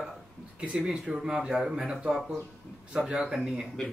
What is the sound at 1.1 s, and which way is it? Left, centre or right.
Speech, centre.